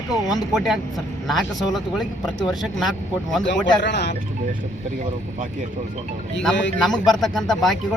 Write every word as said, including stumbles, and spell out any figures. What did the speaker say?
ಒಂದು ಕೋಟಿ ಆಗ್ತದೆ ಸರ್. ನಾಲ್ಕು ಸವಲತ್ತುಗಳಿಗೆ ಪ್ರತಿ ವರ್ಷಕ್ಕೆ ನಾಲ್ಕು ಕೋಟಿ, ಒಂದು ಕೋಟಿ ಆಗ್ತದೆ. ಎಷ್ಟು ಎಷ್ಟು ತೆರಿಗೆ ಬರಬೇಕು, ಬಾಕಿ ಎಷ್ಟು ಉಳಿಸ್ಕೊಂಡ್ರೆ? ನಮಗೆ ನಮಗೆ ಬರ್ತಕ್ಕಂಥ ಬಾಕಿಗಳು.